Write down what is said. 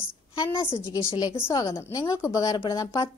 ഹന്നാസ് എഡ്യൂക്കേഷനിലേക്ക് സ്വാഗതം. നിങ്ങൾക്ക് ഉപകാരപ്പെടുന്ന 10